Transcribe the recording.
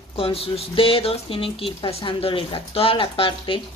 Con sus dedos tienen que ir pasándole toda la parte.